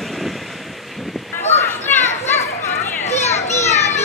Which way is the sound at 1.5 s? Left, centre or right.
Left.